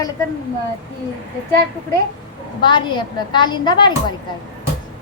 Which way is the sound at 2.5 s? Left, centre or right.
Centre.